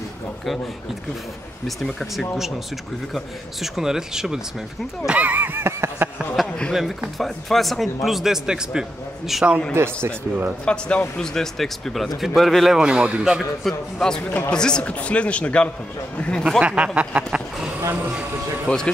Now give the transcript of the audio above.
И такъв ми снима как се е гушнал всичко и вика, всичко наред ли ще бъде с мен? Викам, да, брат. Няма проблем. Викам, това е само плюс 10 XP. Нищо друго не Само 10 XP, брат. Това ти дава плюс 10 XP, брат. Първи левел не мога да дигнеш. Да, викам, аз викам, пази се като слезнеш на гарата, брат. Какво няма? Какво искаш?